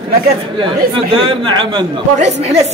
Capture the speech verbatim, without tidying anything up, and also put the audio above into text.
ما كانت غير اسمح لي، دارنا عملنا. غير اسمح لي.